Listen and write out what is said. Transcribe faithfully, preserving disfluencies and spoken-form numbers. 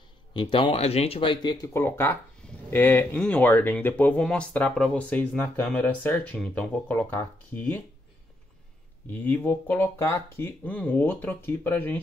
Então a gente vai ter que colocar é, em ordem. Depois eu vou mostrar para vocês na câmera certinho. Então vou colocar aqui e vou colocar aqui um outro aqui pra gente.